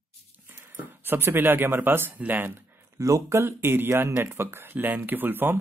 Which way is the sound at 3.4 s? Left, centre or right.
Right.